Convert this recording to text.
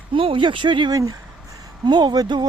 Ну, якщо рівень мови доволі.